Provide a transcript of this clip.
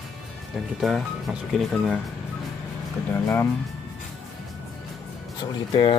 Dan kita masukin ikannya ke dalam soliter.